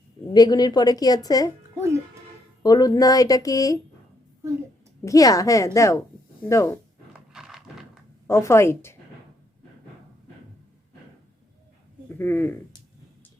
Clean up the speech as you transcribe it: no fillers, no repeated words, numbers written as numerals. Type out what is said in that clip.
বেগুনির পরে কি আছে? হলুদ। হলুদ না, এটা কি? হলুদ। ঘিয়া। হ্যাঁ, দাও দাও। Off white. হুম।